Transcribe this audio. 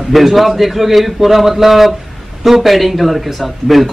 जो आप देख रहे हो ये भी पूरा मतलब to padding colour के साथ।